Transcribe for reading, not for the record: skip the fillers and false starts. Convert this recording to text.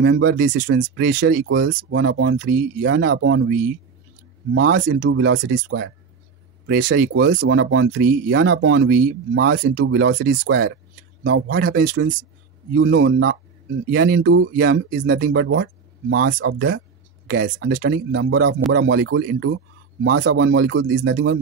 Remember this, students, pressure equals 1 upon 3 N upon V mass into velocity square. Pressure equals 1 upon 3 N upon V mass into velocity square. Now what happens, students? You know now N into M is nothing but what? Mass of the gas. Understanding? Number of molecule into mass of one molecule is nothing but